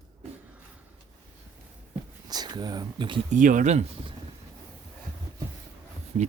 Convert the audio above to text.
지금 여기 2열은.